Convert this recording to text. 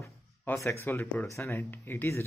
Asexual reproduction and it is.